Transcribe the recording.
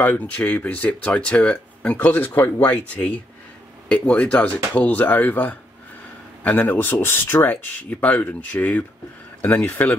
Bowden tube is zip tied to it, and because it's quite weighty, what it does, it pulls it over, and then it will sort of stretch your Bowden tube, and then your filament.